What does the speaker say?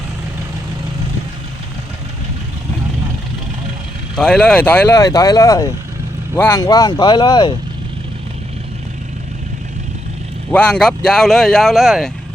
ถอยเลยถอยเลยถอยเลย ว่างว่างถอยเลย ว่างครับยาวเลยยาวเลย